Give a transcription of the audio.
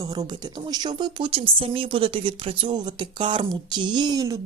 Робити, тому що ви потім самі будете відпрацьовувати карму тієї людини.